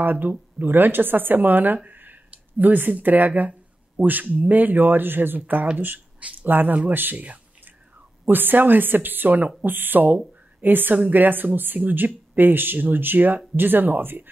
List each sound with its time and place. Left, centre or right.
0.0 s speech: right